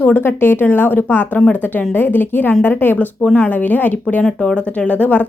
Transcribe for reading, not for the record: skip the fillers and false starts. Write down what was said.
ചൂട് കട്ടിയായിട്ടുള്ള ഒരു പാത്രം എടുത്തിട്ടുണ്ട്. ഇതിലേക്ക് 2.5 ടേബിൾ സ്പൂൺ അളവിൽ അരിപ്പൊടിയാണ് ഇട്ട് കൊടുത്തിട്ടുള്ളത്.